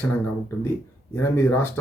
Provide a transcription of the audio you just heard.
లక్షణంగా ఉంటుంది. 8 రాష్ట్రాలు.